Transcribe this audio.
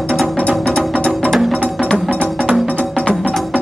(no speech)